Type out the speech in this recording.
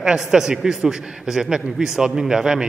Ezt teszi Krisztus, ezért nekünk visszaad minden reményt.